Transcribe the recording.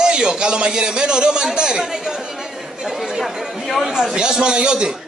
Τέλειο, καλομαγειρεμένο, ωραίο μανιτάρι. Γεια σου, Παναγιώτη.